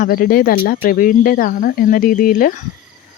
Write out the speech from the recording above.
അവരുടേതല്ല, പ്രവീണിന്റേതാണ് എന്ന രീതിയിൽ.